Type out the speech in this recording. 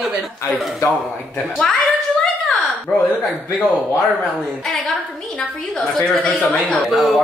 I don't like them. Why don't you like them? Bro, they look like big old watermelon. And I got them for me, not for you though. My favorite fruit's a mango, not a